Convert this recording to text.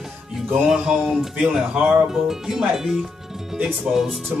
You going home feeling horrible, you might be exposed to